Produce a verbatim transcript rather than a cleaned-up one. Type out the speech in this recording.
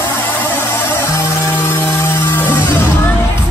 (no speech)